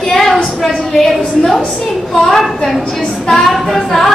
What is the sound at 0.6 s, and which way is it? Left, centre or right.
A woman's voice, centre.